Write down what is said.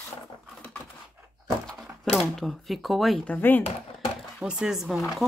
Pronto, ó, ficou aí, tá vendo? Vocês vão